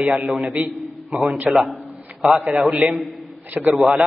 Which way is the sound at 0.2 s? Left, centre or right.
Right.